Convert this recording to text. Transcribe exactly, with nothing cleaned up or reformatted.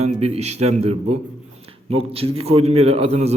bir işlemdir bu. Nokta çizgi koyduğum yere adınızı